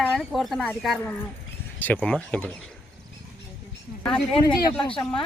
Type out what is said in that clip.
కోరుతున్న అధికారులను. చెప్పమ్మా ఇప్పుడు. నా పేరు వెంకటలక్ష్మమ్మ.